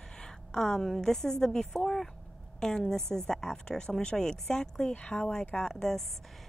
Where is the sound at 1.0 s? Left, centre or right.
Centre.